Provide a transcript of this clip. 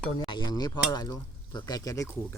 ตัวนี้อย่างนี้เพราะอะไรรู้เผื่อแกจะได้ขูด